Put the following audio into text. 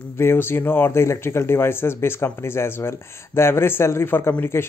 waves, or the electrical devices based companies as well. The average salary for communication